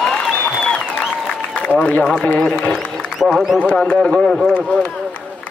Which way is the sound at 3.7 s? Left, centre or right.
Left.